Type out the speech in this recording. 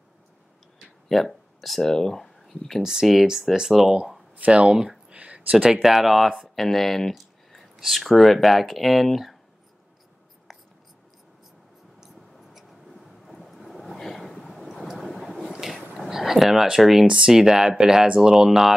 Yep, so you can see it's this little film. So take that off and then screw it back in. And I'm not sure if you can see that, but it has a little knob.